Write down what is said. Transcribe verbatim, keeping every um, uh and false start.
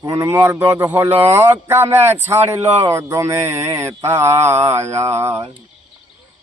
কোন মর্দদ হলো কামে ছাড়ল দমে তাই।